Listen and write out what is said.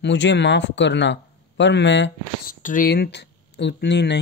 मुझे माफ़ करना, पर मैं स्ट्रेंथ उतनी नहीं।